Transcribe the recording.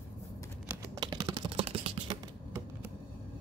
(no speech)